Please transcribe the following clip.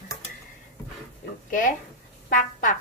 이렇게 빡빡.